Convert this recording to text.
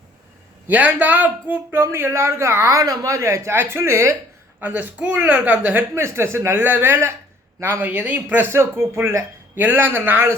ஏன்டா கூப்பிட்டோம்னு எல்லாருக்கும் ஆன மாதிரி ஆயிடுச்சு. ஆக்சுவலி அந்த ஸ்கூலில் இருக்க அந்த ஹெட்மிஸ்ட்ரஸ் நல்ல வேலை நாம் எதையும் ப்ரெஸ்ஸை கூப்பிடல, எல்லாம் அந்த 4.